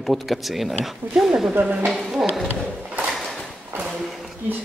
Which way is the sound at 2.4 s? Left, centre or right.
Right.